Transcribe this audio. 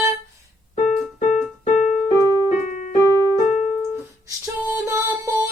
Що нам